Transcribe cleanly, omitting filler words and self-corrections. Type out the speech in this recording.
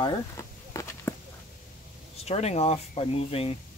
Starting off by moving